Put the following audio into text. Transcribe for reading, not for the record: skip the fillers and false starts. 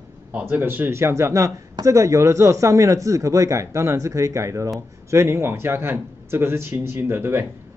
好，这个是像这样。那这个有了之后，上面的字可不可以改？当然是可以改的咯。所以您往下看，这个是清新的，对不对？